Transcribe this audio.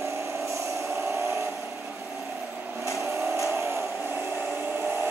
(no speech)